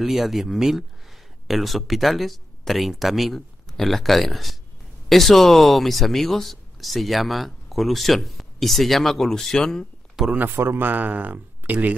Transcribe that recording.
10.000 en los hospitales, 30.000 en las cadenas. Eso, mis amigos, se llama colusión. Y se llama colusión por una forma elegante.